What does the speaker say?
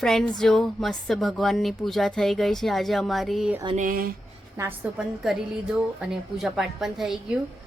Friends, જો મસ્ત ભગવાનની પૂજા થઈ ગઈ છે આજે અમારી અને નાસ્તો પણ કરી લીધો અને પૂજા પાઠ પણ થઈ ગયું.